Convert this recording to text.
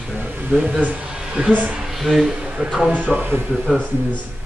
Because the construct of the person is